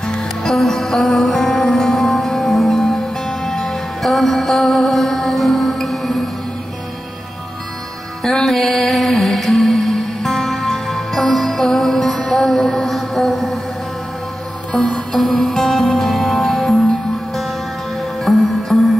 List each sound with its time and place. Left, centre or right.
0.0 s music: centre
8.2 s music: centre
12.0 s music: left
12.4 s music: centre
14.7 s music: left
15.3 s music: centre
16.1 s music: centre
18.2 s music: centre